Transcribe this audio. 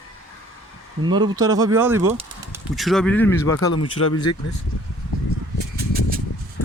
Bunları bu tarafa bir al İbo. Uçurabilir miyiz? Bakalım uçurabilecek miyiz?